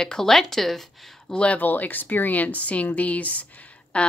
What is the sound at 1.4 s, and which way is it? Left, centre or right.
A woman's voice, centre.